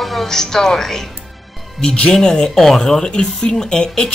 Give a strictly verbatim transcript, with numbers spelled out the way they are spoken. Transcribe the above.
Horror story. Di genere horror, il film è.